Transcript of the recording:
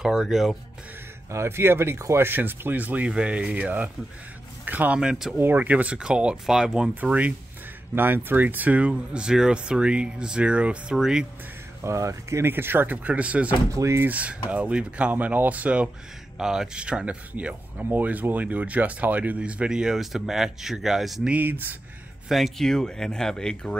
Cargo. If you have any questions, please leave a comment or give us a call at 513-932-0303. Any constructive criticism, please leave a comment also. Just trying to, you know, I'm always willing to adjust how I do these videos to match your guys' needs. Thank you and have a great